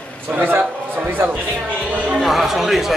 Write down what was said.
Sonrisa, sonrisa 2. Ajá, sonrisa.